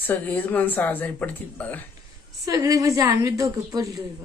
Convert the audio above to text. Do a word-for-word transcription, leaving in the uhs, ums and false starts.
सगळीच माणसं आजारी पडतील बघा. सगळी म्हणजे आम्ही दोघं पडलोय.